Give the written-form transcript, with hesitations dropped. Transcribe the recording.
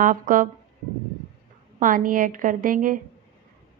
Half cup पानी add कर देंगे।